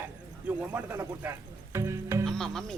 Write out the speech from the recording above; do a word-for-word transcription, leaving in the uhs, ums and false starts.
இவங்க அம்மாட்ட தானே கொடுத்தேன். அம்மா மம்மி.